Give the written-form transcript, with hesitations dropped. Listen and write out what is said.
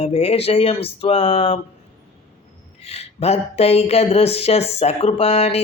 గవేషయం స్త్వాం. భక్తైకదృశ్యः సకృపాణి.